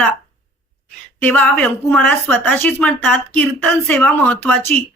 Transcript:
तेव्हा व्यंकू महाराज स्वतःशीच म्हणतात, कीर्तन सेवा महत्वाची.